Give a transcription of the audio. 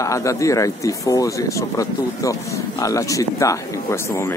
Ha da dire ai tifosi e soprattutto alla città in questo momento?